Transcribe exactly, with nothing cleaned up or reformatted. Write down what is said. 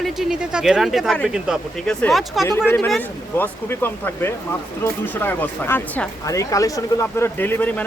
Quality নিতে চাচ্ছেন নিতে গ্যারান্টি থাকবে পারেন। কিন্তু আপু, ঠিক আছে? গজ কত করে দিবেন? গজ খুবই কম থাকবে, মাত্র দুইশো টাকা গজ থাকবে। আচ্ছা। আর এই কালেকশনগুলো আপনারা ডেলিভারি।